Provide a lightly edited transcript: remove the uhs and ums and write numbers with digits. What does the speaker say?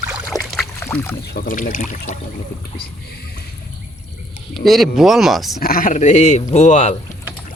সকালবেলা একদম সব শাপলাগুলো করতে। এরে বোয়াল মাছ। আরে বোয়াল।